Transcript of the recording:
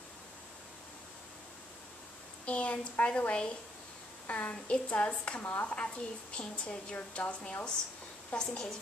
And by the way, it does come off after you've painted your doll's nails, just in case.